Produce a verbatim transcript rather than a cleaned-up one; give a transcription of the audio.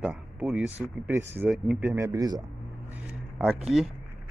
Por isso que precisa impermeabilizar. Aqui.